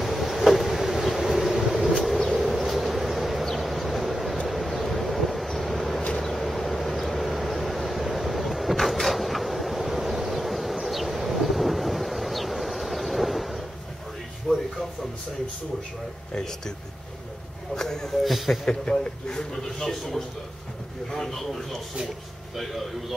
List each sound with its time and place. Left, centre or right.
0.0 s vehicle: centre
3.4 s a sound: centre
4.5 s vehicle: centre
14.5 s a sound: centre
16.3 s a man's voice: centre
17.7 s speech: centre
18.2 s speech: centre
18.7 s a man's voice: centre
21.1 s a man's voice: centre